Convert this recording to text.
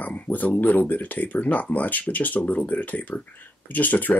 with a little bit of taper, not much, but just a little bit of taper, but just a thread.